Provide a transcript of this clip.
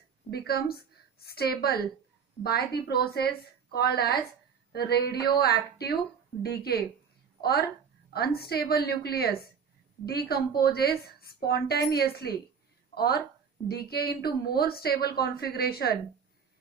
Becomes stable by the process called as radioactive decay, or unstable nucleus decomposes spontaneously or decay into more stable configuration.